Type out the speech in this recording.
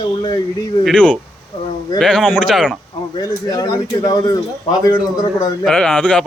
உள்ள இடிவு இடிவு வேகமாக முடிச்சாகணும். ஆமாம், வேலை செய்ய ஆளுங்களுக்கு ஏதாவது பாதுகாப்பு வந்துடக்கூடாது இல்லையா? அதுக்காக.